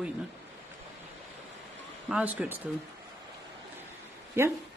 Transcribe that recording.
Ruiner. Meget skønt sted. Ja.